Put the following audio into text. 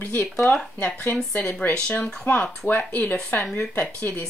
N'oubliez pas, la prime Sale-A-Bration, Crois en toi et le fameux papier des